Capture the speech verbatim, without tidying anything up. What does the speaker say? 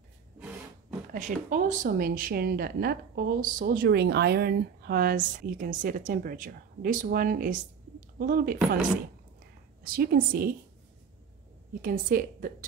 I should also mention that not all soldering iron has, you can set a temperature. This one is a little bit fancy. As you can see, you can set the